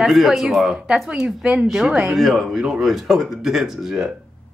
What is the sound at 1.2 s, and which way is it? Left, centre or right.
Speech, right.